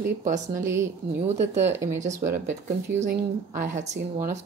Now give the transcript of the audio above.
Personally knew that the images were a bit confusing. I had seen one of